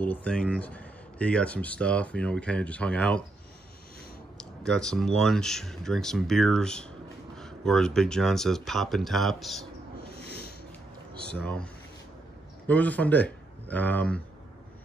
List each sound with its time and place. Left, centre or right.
0.0 s speech: centre
4.4 s speech: centre
10.1 s a sound: left
11.3 s speech: centre